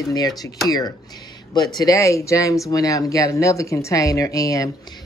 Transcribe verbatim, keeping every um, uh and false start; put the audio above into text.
There to cure. But today, James went out and got another container, and